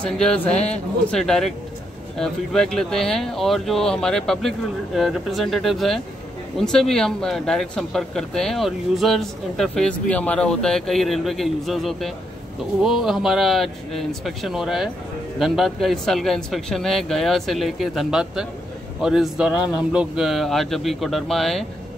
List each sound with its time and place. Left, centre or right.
0.0 s speech: centre